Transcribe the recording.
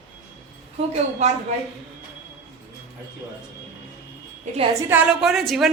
શું કેવું પાર્થભાઈ? સાચી વાત છે. એટલે હજી તો આ લોકોને જીવન.